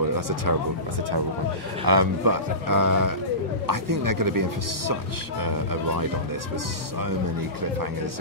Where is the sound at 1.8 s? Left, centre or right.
Right.